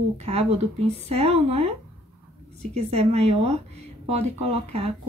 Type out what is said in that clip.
O cabo do pincel, não é? Se quiser maior, pode colocar.